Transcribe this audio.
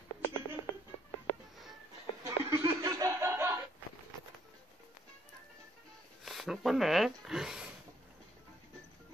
O ne?